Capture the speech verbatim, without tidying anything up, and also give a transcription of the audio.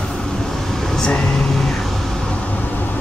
There's a